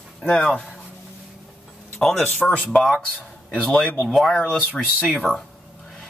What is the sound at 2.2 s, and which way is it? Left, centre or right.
Speech, centre.